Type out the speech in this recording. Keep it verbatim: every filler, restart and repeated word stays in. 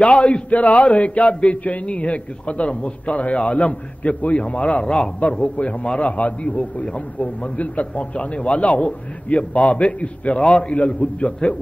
क्या इस्तिरार है, क्या बेचैनी है, किस कदर मुस्तर है आलम कि कोई हमारा राहबर हो, कोई हमारा हादी हो, कोई हमको मंजिल तक पहुंचाने वाला हो। ये बाब इस्तिरार इलल हुज्जत है।